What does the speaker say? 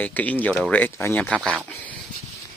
Kỹ nhiều đầu rễ cho anh em tham khảo.